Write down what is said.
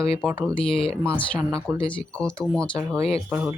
পটল দিয়ে মাছ রান্না করলে যে কত মজার হয়, একবার হলে।